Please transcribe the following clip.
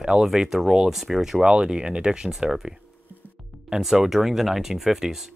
Elevate the role of spirituality in addictions therapy. And so during the 1950s,